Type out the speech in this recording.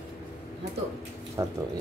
Satu. Satu.